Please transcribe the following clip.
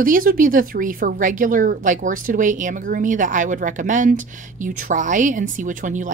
These would be the three for regular, like worsted weight amigurumi that I would recommend you try and see which one you